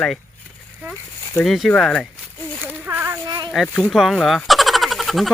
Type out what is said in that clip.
อะไร ฮะ ตัวนี้ชื่อว่าอะไร อีถุงทองไง ไอ้ถุงทองเหรอ ถุงท